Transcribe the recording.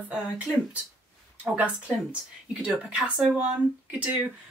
Klimt, August Klimt. You could do a Picasso one, you could do